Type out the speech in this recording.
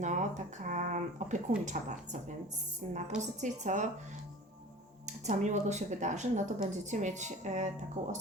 No, taka opiekuńcza bardzo, więc na pozycji co miłego się wydarzy, no to będziecie mieć taką osobę.